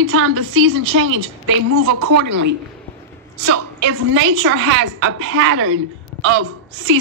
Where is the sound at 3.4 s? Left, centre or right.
Right.